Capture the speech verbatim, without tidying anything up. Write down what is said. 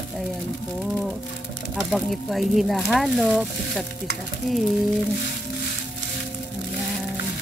Ayan po. Habang ito ay hinahalo, pisat-pisatin. Ayan.